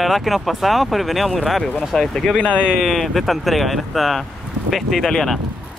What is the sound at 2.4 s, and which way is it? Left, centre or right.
Speech, left.